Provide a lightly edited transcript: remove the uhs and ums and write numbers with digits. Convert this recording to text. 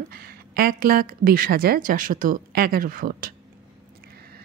1,20,411 vote.